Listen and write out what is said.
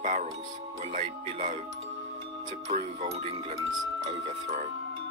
Barrels were laid below to prove old England's overthrow.